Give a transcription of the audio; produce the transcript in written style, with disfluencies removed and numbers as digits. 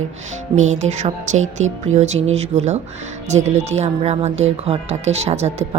মেয়েদের সবচাইতে প্রিয় জিনিসগুলো, যেগুলো দিয়ে আমরা আমাদের ঘরটাকে সাজাতে পারি।